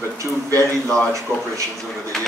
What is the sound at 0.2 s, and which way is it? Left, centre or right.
Speech, right.